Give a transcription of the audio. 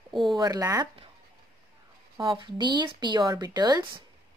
Overlap of these p orbitals.